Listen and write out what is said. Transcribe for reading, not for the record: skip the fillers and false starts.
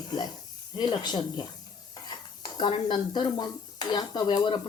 घेतला आहे, हे लक्षात घ्या, कारण नंतर मग या तव्यावर आपण.